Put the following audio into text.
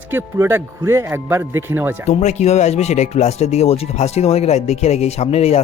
আজকে পুরোটা ঘুরে একবার দেখে নেওয়া যাক। তোমরা কীভাবে আসবে সেটা একটু লাস্টের দিকে বলছি। ফার্স্টেই তোমাদেরকে দেখিয়ে রাখি, এই সামনের এই।